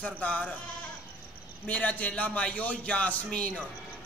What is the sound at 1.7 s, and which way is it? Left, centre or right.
A man's voice, left.